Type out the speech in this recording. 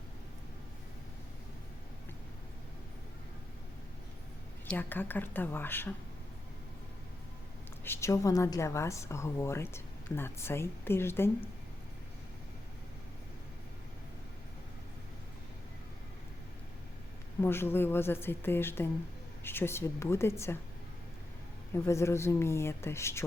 Яка карта ваша? Що вона для вас говорить на цей тиждень? Можливо, за цей тиждень щось відбудеться, і ви зрозумієте, що